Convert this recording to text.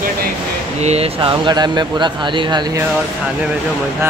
ये शाम का टाइम में पूरा खाली खाली है और खाने में जो मज़ा।